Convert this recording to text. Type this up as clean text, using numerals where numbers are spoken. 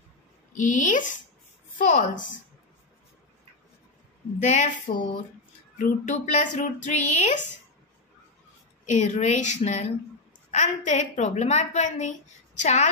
Is false. Therefore, root 2 plus root 3 is irrational. అంతే, problem అయిపోయింది. చాలా.